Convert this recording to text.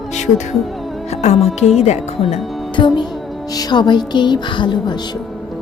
শুধু আমাকেই দেখো না, তুমি সবাইকেই ভালোবাসো।